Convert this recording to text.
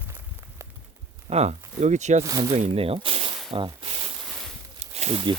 아, 여기 지하수 단정이 있네요. 아, 여기.